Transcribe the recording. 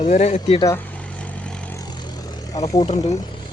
അതുവരെ എത്തിയിട്ടാ. അവിടെ പൂട്ടുണ്ട്.